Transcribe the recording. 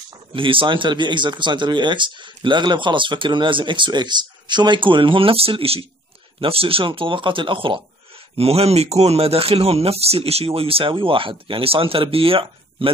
اللي هي sine تربيع x زائد cosine تربيع x. الأغلب خلص فكر انه لازم x و x، شو ما يكون، المهم نفس الشيء، نفس الشيء المطابقات الأخرى، المهم يكون ما داخلهم نفس الشيء ويساوي واحد. يعني sine تربيع.